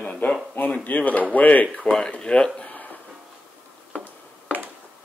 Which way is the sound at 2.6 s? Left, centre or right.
Left.